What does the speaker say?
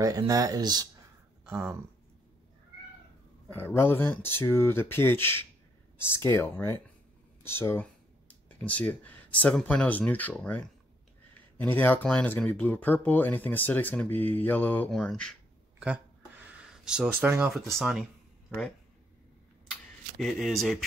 Right, and that is relevant to the pH scale, right? So if you can see it, 7.0 is neutral, right? Anything alkaline is going to be blue or purple. Anything acidic is going to be yellow, orange, okay? So starting off with Dasani, right? It is a